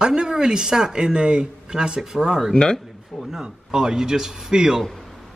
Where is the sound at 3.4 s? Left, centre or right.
Right.